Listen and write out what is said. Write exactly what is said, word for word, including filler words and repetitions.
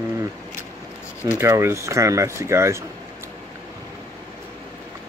Mm. That was kind of messy, guys.